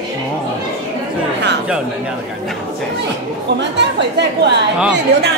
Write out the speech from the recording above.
哦，是比较有能量的感觉。对。我们待会再过来，因为刘大。